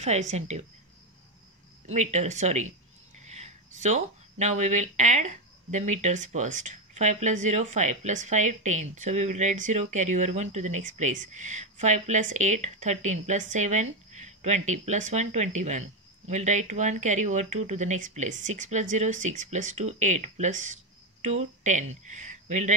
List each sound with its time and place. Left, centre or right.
0.3 s speech: right
2.0 s speech: right